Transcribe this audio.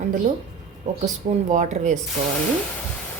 అందులో ఒక spoon water వేసుకోవాలి.